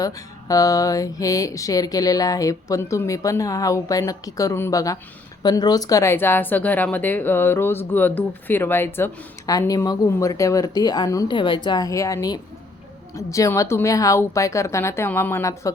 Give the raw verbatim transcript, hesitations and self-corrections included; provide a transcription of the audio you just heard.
हे शेअर केलेलं आहे. पण तुम्ही पण हा उपाय नक्की करून बघा. पण रोज करायचा असं घरामध्ये रोज धूप फिरवायचं आणि मग उंबरठ्यावरती आणून ठेवायचं आहे. आणि जेव्हा तुम्ही हा उपाय करताना तेव्हा मनात फक्त.